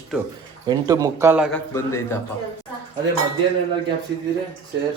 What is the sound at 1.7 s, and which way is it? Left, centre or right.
Speech, centre.